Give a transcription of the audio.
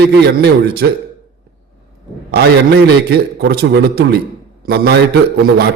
എണ്ണ ഒഴിച്ച് ആ എണ്ണയിലേക്ക് കുറച്ച് വെളുത്തുള്ളി നന്നായിട്ട് ഒന്ന്.